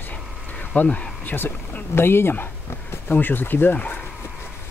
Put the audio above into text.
Ладно, сейчас доедем. Там еще закидаем.